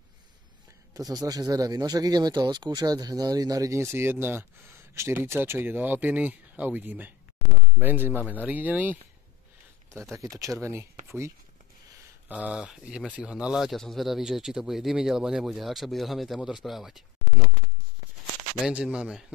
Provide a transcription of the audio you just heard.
To som strašne zvedavý. No však ideme to odskúšať, naridím si 1,40, čo ide do Alpiny a uvidíme. No, benzín máme narídený, to je takýto červený fuj. A ideme si ho naláť, ja som zvedavý, že či to bude dymiť alebo nebude, ak sa bude hlavne ten motor správať. No, benzín máme.